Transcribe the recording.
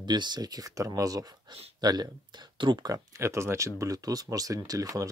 Без всяких тормозов. Далее, трубка. Это значит Bluetooth. Можно соединить телефон.